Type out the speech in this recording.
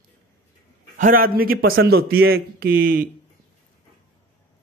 हर आदमी की पसंद होती है कि।